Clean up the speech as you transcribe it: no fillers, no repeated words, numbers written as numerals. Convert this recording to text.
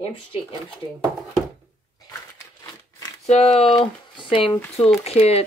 Empty, empty. So, same toolkit.